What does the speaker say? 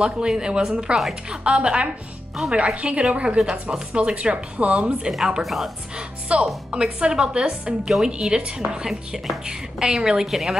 Luckily, it wasn't the product. But oh my god, I can't get over how good that smells. It smells like straight up plums and apricots. So I'm excited about this. I'm going to eat it. No, I'm kidding. I am really kidding. I'm